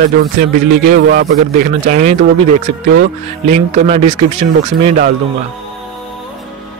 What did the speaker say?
जो से बिजली के, वो आप अगर देखना चाहें तो वो भी देख सकते हो। लिंक मैं डिस्क्रिप्शन बॉक्स में डाल दूंगा।